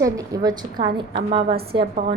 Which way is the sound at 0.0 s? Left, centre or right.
Centre.